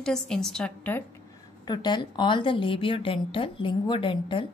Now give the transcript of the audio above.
It is instructed to tell all the labiodental, linguodental,